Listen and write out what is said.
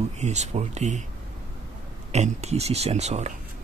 Is for the NTC sensor.